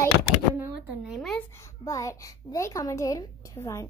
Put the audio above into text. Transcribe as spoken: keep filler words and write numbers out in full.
I don't know what their name is, but they commented to find